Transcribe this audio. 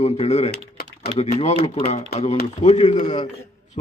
ಅಂತ ಹೇಳಿದ್ರೆ ಅದು ನಿಜವಾಗ್ಲೂ ಕೂಡ ಅದು ಒಂದು ಸೋಜಿಗದ.